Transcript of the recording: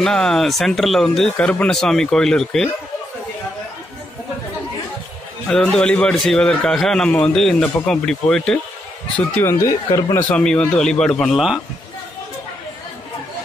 சென்டரில் வந்து கருப்பண்ணசுவாமி கோயில் இருக்குது. அது வந்து வழிபாடு செய்வதற்காக நம்ம வந்து இந்த பக்கம் இப்படி போயிட்டு சுற்றி வந்து கருப்பண்ணசுவாமி வந்து வழிபாடு பண்ணலாம்.